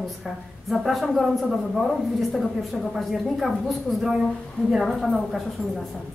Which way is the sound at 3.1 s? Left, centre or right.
Centre.